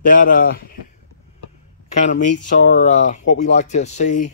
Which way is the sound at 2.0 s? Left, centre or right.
Left.